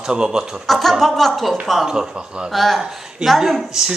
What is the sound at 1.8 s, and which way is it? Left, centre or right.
Speech, centre.